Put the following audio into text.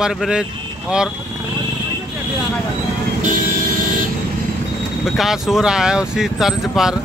Bridge और विकास हो रहा है, उसी तर्ज पर।